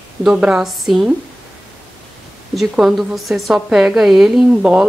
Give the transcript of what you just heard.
Dobrar assim, de quando você só pega ele, embola.